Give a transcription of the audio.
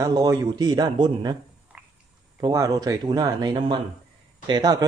ลอยอยู่ที่ด้านบนนะ เพราะว่าเราใส่ทูน่าในน้ำมัน แต่ถ้าใคร